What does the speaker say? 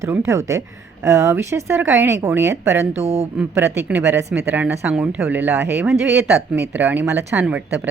ठेवते. विशेष तर काही नाही कोणी येत, परंतु प्रतीकने बऱ्याच मित्रांना सांगून ठेवलेलं आहे, म्हणजे येतात मित्र आणि मला छान वाटतं.